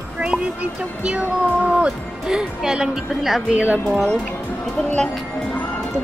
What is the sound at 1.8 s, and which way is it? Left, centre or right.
Speech, centre.